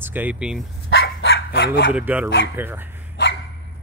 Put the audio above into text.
Landscaping and a little bit of gutter repair.